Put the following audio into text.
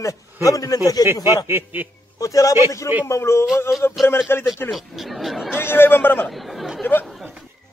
Kabini ne ta ke fara. O tela ba kilo mo bambulo, première qualité kilo. I ba mbarama. I ba.